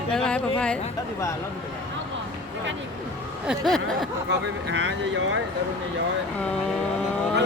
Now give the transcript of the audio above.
บ๊ายบายปลอดภัย แล้วดีว่าเราไป เขาไปหายายย้อยตะรุนยายย้อย อ๋อ